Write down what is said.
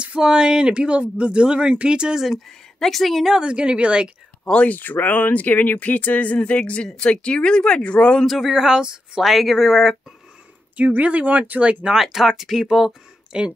Flying and people delivering pizzas, and next thing you know, there's going to be like all these drones giving you pizzas and things. And it's like, do you really want drones over your house flying everywhere? Do you really want to like not talk to people and